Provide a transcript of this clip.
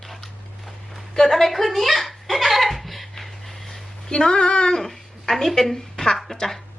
เกิดอะไรขึ้นเนี่ย พี่น้อง อันนี้เป็นผักนะจ๊ะ